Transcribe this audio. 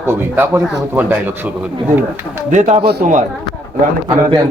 কবি, তারপরে তুমি তোমার ডায়লগ শুরু করবে। দে তারপর তোমার রানী। আমি।